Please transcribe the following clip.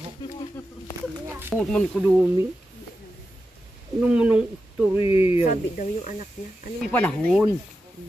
Man ko dumi. Ano mo nung istorya? Sabi daw yung anak niya. Ano? Panahon.